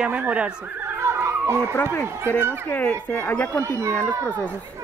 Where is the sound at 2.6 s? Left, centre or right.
Left.